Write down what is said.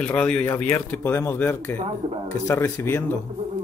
El radio ya abierto y podemos ver que está recibiendo.